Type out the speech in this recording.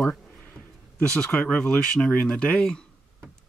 This is quite revolutionary in the day.